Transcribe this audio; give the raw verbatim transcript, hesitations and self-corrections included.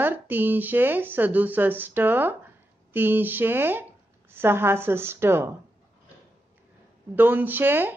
तीनशे सदुसष्ट, तीनशे सहासष्ट, दोनशे.